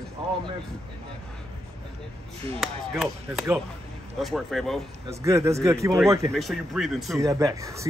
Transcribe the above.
All mental. 2. Let's go. Let's go. Let's work, Fabo. That's good. That's good. Keep on working. Make sure you're breathing too. See that back. See.